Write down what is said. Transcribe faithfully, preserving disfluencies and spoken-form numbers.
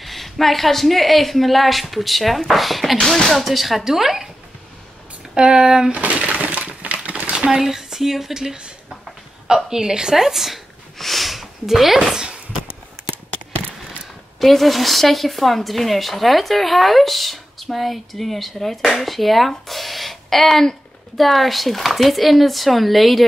Maar ik ga dus nu even mijn laars poetsen. En hoe ik dat dus ga doen. Um, volgens mij ligt het hier of het ligt... Oh, hier ligt het. Dit. Dit is een setje van Druners Ruiterhuis. Volgens mij Druners Ruiterhuis, ja. En daar zit dit in. Het is zo'n leder.